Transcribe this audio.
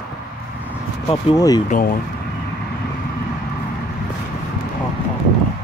Puppy, what are you doing?